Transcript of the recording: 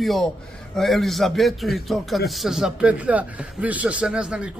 Elizabetu i to kad se zapetlja, više se ne zna ni.